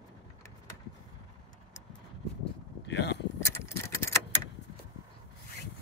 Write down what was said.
Yeah.